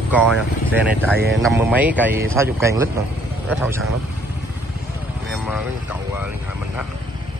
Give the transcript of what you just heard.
Coi nha, xe này chạy 50 mấy cây, 60 cây lít rồi, ít hao xăng lắm. Anh em có nhu cầu liên hệ mình ha.